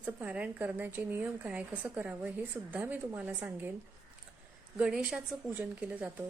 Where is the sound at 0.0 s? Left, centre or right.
Centre.